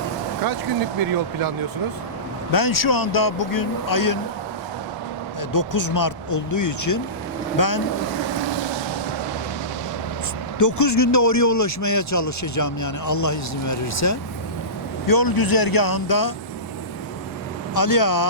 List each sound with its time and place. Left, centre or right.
2.5 s speech: left
5.5 s speech: left
10.6 s speech: left
17.7 s speech: left